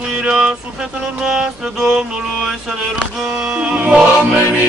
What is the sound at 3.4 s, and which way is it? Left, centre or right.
Music, centre.